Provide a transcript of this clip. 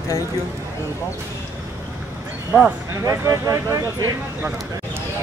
Thank you. Bus.